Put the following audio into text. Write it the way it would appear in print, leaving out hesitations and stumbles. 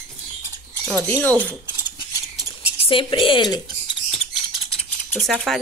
Ó, de novo. Sempre ele. O safadinho.